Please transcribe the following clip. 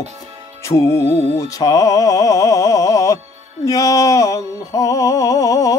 주 찬양하리.